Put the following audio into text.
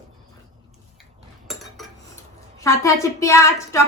সাথে আছে পেঁয়াজ, টক।